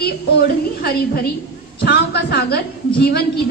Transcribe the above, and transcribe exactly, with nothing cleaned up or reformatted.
ओढ़नी हरी भरी, छांव का सागर जीवन की।